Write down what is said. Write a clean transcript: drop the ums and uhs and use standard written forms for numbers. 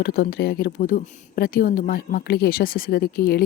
ತೊಂದರೆ ಆಗಿರ್ಬೋದು, ಪ್ರತಿಯೊಂದು ಮಕ್ಕಳಿಗೆ ಯಶಸ್ಸು ಸಿಗೋದಕ್ಕೆ.